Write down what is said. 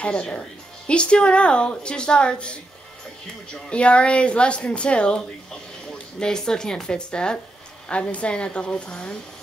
Ahead of it. He's 2-0, 2 starts. ERA is less than 2. They still can't fix that. I've been saying that the whole time.